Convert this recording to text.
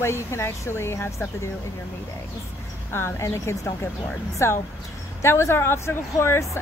Way you can actually have stuff to do in your meetings, and the kids don't get bored. So that was our obstacle course.